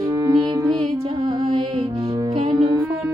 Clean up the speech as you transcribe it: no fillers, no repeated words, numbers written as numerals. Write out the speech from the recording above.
নিভে যায়, কেন?